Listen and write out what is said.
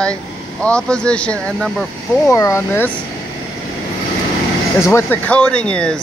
All position and number 4 on this is what the coating is.